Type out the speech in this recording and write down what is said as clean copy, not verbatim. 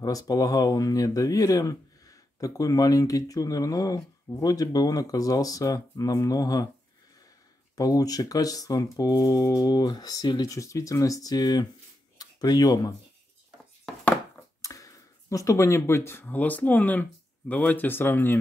Располагал он мне доверием, такой маленький тюнер, но вроде бы он оказался намного получше качеством по силе чувствительности приема. Ну, чтобы не быть голословным, давайте сравним.